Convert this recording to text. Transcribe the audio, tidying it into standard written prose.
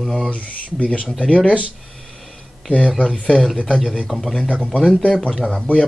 Unos vídeos anteriores que realicé el detalle de componente a componente. Pues nada, voy a